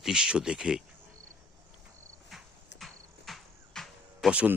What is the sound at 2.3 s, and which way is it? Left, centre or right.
Music, centre.